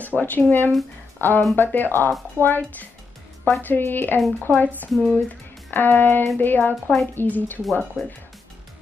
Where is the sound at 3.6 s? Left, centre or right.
Left.